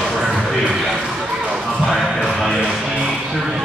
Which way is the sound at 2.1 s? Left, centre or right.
Centre.